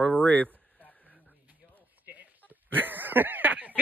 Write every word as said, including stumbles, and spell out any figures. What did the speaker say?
Of a wreath.